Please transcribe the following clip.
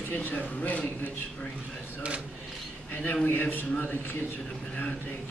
Kids have really good springs, I thought. And then we have some other kids that have been out there.